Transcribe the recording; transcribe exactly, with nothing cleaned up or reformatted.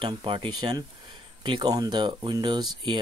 Partition. Click on the Windows E.